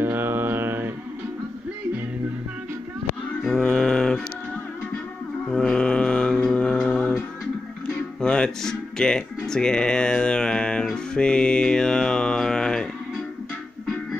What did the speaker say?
Alright. Love, love. Let's get together and feel alright.